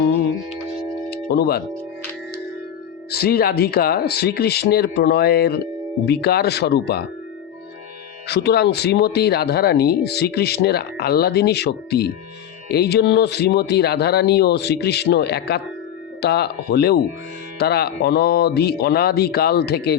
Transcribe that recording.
অনুবাদ: শ্রী রাধিকা শ্রীকৃষ্ণের প্রণয়ের বিকার স্বরূপা। সুতরাং শ্রীমতী রাধারানী শ্রীকৃষ্ণের আহ্লাদিনী শক্তি। এই জন্য শ্রীমতী রাধারানী ও শ্রীকৃষ্ণ একাত্মা হলেও তারা অনাদিকাল থেকে।